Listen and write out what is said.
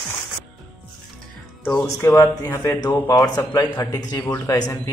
तो उसके बाद यहाँ पे दो power supply 33 volt का SMPS।